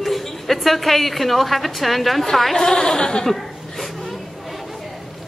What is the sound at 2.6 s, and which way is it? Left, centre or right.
Speech, centre.